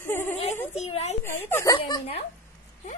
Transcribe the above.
I can see you right now. You can hear me now.